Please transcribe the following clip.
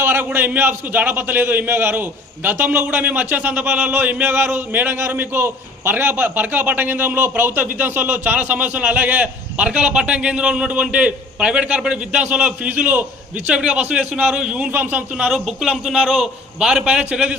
వరకు కూడా ఎంఏ ఆఫీస్కు జాడపత్తలేదు ఎంఏ గారు. గతంలో కూడా మేము వచ్చే సందర్భాలలో ఎంఏ గారు, మేడం గారు మీకు పరకాల పట్టణ కేంద్రంలో ప్రభుత్వ విద్యాసంస్థల్లో చాలా సమస్యలు, అలాగే పరకాల పట్టణ కేంద్రంలో ఉన్నటువంటి ప్రైవేట్ కార్పొరేట్ విద్యాసంస్థలో ఫీజులు విచ్చలవిడిగా వసూలు చేస్తున్నారు, యూనిఫామ్స్ అమ్ముతున్నారు, బుక్కులు అమ్ముతున్నారు. వారిపైన చర్యలు.